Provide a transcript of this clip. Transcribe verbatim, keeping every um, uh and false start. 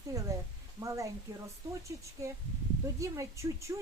Маленькі росточечки, тоді ми чуть-чуть.